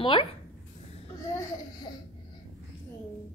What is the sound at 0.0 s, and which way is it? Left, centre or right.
Speech, left.